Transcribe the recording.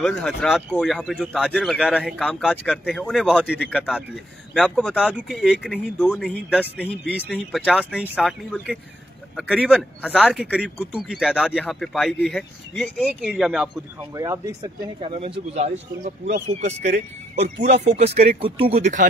हजरात को, यहाँ पे जो ताजिर वगैरह हैं, काम काज करते हैं, उन्हें बहुत ही दिक्कत आती है। मैं आपको बता दूं कि एक नहीं, दो नहीं, 10 नहीं, 20 नहीं, 50 नहीं, 60 नहीं, बल्कि करीबन 1000 के करीब कुत्तों की तादाद यहाँ पे पाई गई है। ये एक एरिया में आपको दिखाऊंगा, आप देख सकते हैं। कैमरामैन से गुजारिश करूंगा पूरा फोकस करे और पूरा फोकस करे कुत्तों को दिखाने।